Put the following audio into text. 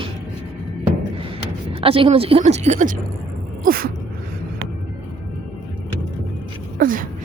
আচ্ছা, এখানে আছে, এখানে আছে, এখানে আছে। উফ। আচ্ছা।